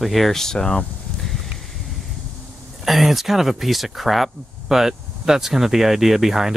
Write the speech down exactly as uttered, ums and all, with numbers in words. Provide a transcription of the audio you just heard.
Here, so I mean, it's kind of a piece of crap, but that's kind of the idea behind it.